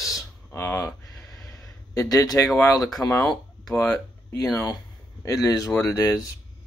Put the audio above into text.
It did take a while to come out, but, you know, it is what it is.